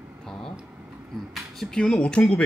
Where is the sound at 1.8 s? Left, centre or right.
Centre.